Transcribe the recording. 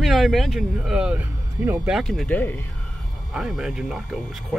I mean, I imagine, you know, back in the day, I imagine Naco was quite